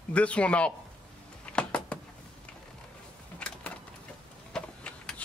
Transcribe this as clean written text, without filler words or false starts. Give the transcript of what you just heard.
This one up.